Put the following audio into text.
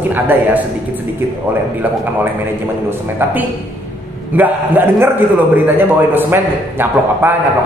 Mungkin ada ya sedikit-sedikit dilakukan oleh manajemen Indocement, tapi nggak denger gitu loh beritanya bahwa Indocement nyaplok apa, nyaplok.